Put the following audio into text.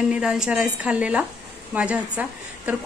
यांनी दालचा राईस खाल्लेला माझ्या हातचा. तर.